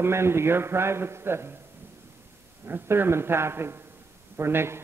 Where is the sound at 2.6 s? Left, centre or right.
Right.